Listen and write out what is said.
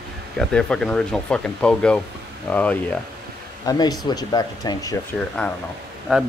Got their fucking original fucking pogo. Oh yeah. I may switch it back to tank shift here. I don't know.